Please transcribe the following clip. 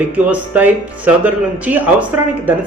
వస్తాయి. సోదరుల నుంచి అవసరానికి ధన